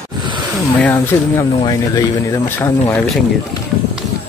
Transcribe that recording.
ꯃꯌꯥꯝꯁꯦ ꯑꯗꯨꯝ ꯌꯥꯝ ꯅꯨꯡꯉꯥꯏꯅ ꯂꯩꯕꯅꯤꯗ, ꯃꯁꯥ ꯅꯨꯡꯉꯥꯏꯕꯁꯤꯡꯁꯦ꯫